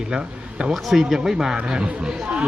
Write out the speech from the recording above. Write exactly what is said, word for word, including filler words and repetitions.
แล้ว แต่วัคซีนยังไม่มานะฮะ